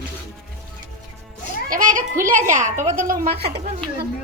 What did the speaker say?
এবার এটা খুলে যা, তবে তো লোক মাখাতে পারবে।